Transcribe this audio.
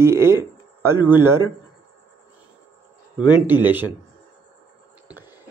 Alveolar ventilation.